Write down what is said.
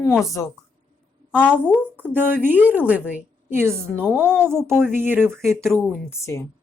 Мозок. А вовк довірливий і знову повірив хитрунці.